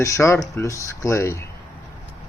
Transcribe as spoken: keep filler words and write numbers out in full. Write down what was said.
Шар плюс клей.